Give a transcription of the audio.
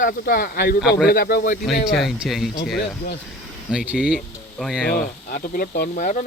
આ તો આયરો તો હમણાં જ આપણે વહીથી અહીંથી, અહીંથી, અહીંથી, અહીંથી અહીંયા આવ્યા. આ તો પેલો ટર્ન માર્યો.